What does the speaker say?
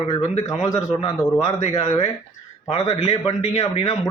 வந்து கமல் சார் சொன்ன அந்த ஒரு வார்த்தைக்காகவே படத்தை டிலே பண்ணிட்டீங்க அப்படின்னா.